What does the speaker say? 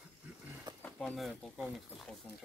Пане полковник, старший.